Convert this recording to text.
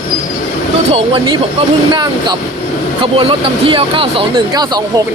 ตู้ถงวันนี้ผมก็เพิ่งนั่งกับ ขบวนรถนำเที่ยว 921 926